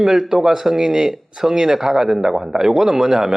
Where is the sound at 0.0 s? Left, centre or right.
Centre.